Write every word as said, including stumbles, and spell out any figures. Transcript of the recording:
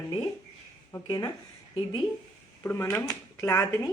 ఓకేనా? ఇది ఇప్పుడు మనం క్లాత్ని.